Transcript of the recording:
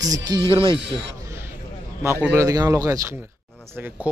32 22. Ma'qul bo'ladigan aloqaga chiqinglar. Mana sizlarga.